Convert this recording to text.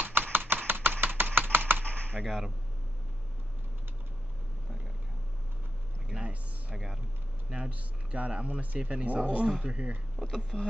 I got him. Nice. I got him. Now I just got it. I'm going to see if any zombies come through here. What the fuck?